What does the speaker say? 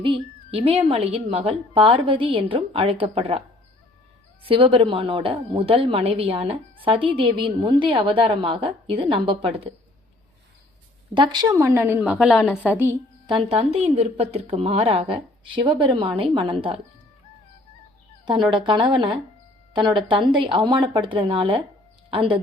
இமயமலையின் மகள் பார்வதி என்றும் அழைக்கப்படுறார். சிவபெருமானோட முதல் மனைவியான சதி தேவியின் முந்தைய அவதாரமாக இது நம்பப்படுது. தக்ஷ மன்னனின் மகளான சதி தன் தந்தையின் விருப்பத்திற்கு மாறாக சிவபெருமானை மணந்தாள். தன்னோட கணவனை தன்னோட தந்தை அவமானப்படுத்துறதுனால அந்த